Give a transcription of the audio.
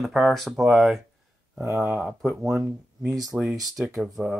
The power supply, I put one measly stick of